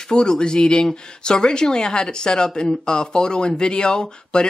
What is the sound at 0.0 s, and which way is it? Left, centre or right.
Speech, centre.